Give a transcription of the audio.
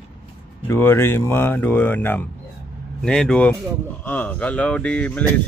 2526. Ni dua. Kalau di Malaysia.